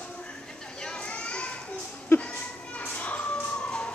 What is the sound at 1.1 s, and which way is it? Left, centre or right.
Children playing, left.